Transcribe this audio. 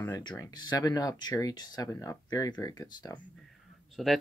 Drink. 7-Up, cherry 7-Up. Very, very good stuff. So that's